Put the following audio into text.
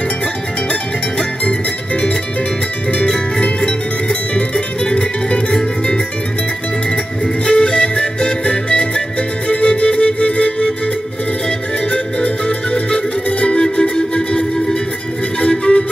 (no speech)